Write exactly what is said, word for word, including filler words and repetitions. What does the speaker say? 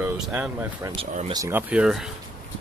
And my friends are messing up here.